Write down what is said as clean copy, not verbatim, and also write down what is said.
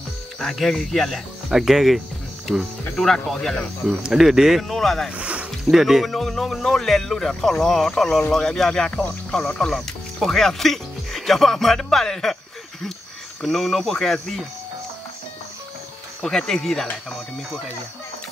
အကဲဂ့ၤခံဂၤလဲၣ်, အကဲဂ့ၤ, အတူၢ်တၢ်တီခံဂၤလဲၣ်, အဒုးဒ့, ဒုးဒ့, ကနိကနိလဲၤလူဒီး ထီၣ်လီၤ ထီၣ်လီၤလီၤကဘျါဘျါ ထီၣ်လီၤထီၣ်လီၤ, ဖိၣ်ဃဲအသံ, ကဘၣ်မၤတဘၣ်လဲၣ်, ကနိကနိဖိၣ်ဃဲအသံ, ဖိၣ်ဃဲတ့ၢ်သံသးလဲၣ် တမ့ၢ်ဖိၣ်ဃဲသံ.